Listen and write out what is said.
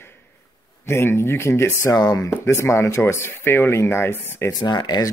Then you can get some, this monitor is fairly nice. It's not as